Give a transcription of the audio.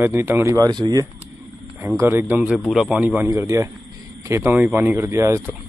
इतनी तगड़ी बारिश हुई है, भयंकर एकदम से पूरा पानी पानी कर दिया है, खेतों में भी पानी कर दिया है आज तो।